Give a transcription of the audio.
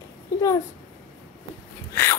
He does.